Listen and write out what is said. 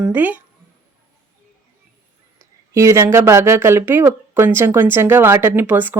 ఈ విధంగా బాగా కలిపి కొంచెం కొంచెంగా వాటర్ని పోసుకో.